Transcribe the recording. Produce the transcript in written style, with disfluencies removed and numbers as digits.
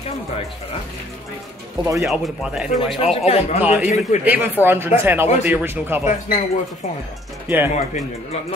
Scumbags for that. Although, yeah, I wouldn't buy that anyway. I want, no, even for 110, I want the original cover. That's now worth a fiver. Yeah. In my opinion. Like,